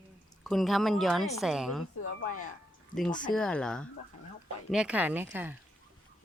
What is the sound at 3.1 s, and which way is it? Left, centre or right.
Speech, left.